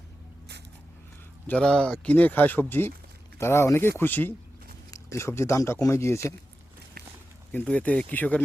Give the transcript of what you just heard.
যারা কিনে খায় সবজি তারা অনেকেই খুশি যে সবজির দামটা কমে গিয়েছে, কিন্তু এতে কৃষকের।